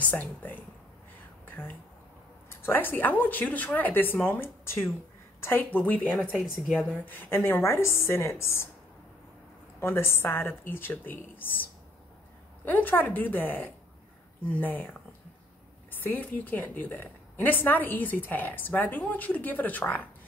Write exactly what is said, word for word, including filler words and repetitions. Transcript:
Same thing, okay? So actually, I want you to try at this moment to take what we've annotated together and then write a sentence on the side of each of these. I'm gonna try to do that now. See if you can't do that. And it's not an easy task, but I do want you to give it a try.